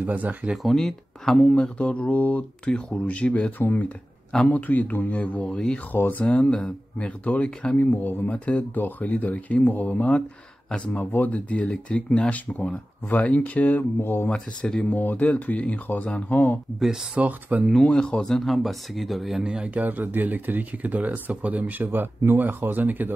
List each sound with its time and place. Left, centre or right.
0.0 s speech: right
0.6 s speech: centre
1.3 s speech: centre
5.9 s speech: left
7.7 s speech: left
14.3 s speech: centre
15.0 s speech: left
16.8 s speech: centre
17.2 s speech: right
17.7 s speech: centre
19.4 s speech: centre